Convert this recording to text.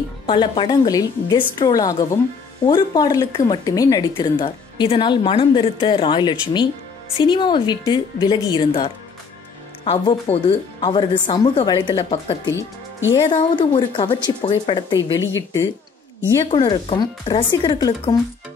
பல படங்களில் கெஸ்ட் ரோலாகவும் ஒரு பாடலுக்கு மட்டுமே நடித்திருந்தார். இதனால் மனம் வெறுத்த ராய்லட்சுமி சினிமாவை விட்டு விலகியிருந்தார். அவ்வப்போது அவரது சமூக வலைதள பக்கத்தில் ஏதாவது ஒரு கவர்ச்சி புகைப்படத்தை வெளியிட்டு இயக்குனருக்கும் ரசிகர்களுக்கும்